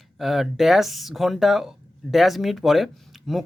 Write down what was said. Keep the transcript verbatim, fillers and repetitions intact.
Dash ঘন্টা dash minute পরে। মুখ।